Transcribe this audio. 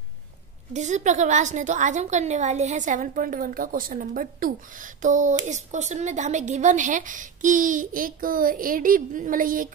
This is Prakhar Varshney. तो आज हम करने वाले हैं 7.1 का क्वेश्चन नंबर 2। तो इस क्वेश्चन में हमें गिवन है कि एक AD मतलब ये एक